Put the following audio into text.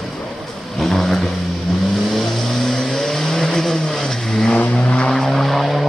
(no speech)